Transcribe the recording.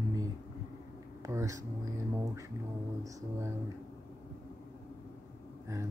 Me personally emotional whatsoever. And